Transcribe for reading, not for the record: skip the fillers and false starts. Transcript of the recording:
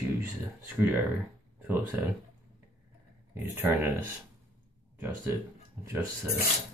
Use the screwdriver, Phillips head. You just turn this, adjust it, adjust this.